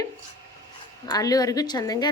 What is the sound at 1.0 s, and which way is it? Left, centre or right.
Speech, centre.